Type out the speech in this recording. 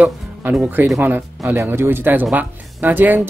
啊，如果可以的话呢，两个就一起带走吧。那今天。